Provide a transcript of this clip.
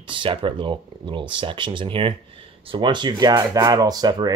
Separate little sections in here. So once you've got that all separated,